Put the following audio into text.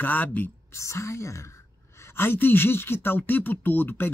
cabe, saia. Aí tem gente que está o tempo todo pegando.